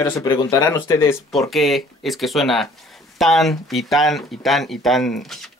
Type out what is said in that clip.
Pero se preguntarán ustedes por qué es que suena tan y tan y tan y tan.